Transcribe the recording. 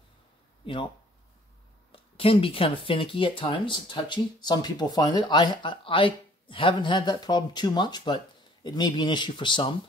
You know, can be kind of finicky at times, touchy. Some people find it. I haven't had that problem too much, but it may be an issue for some.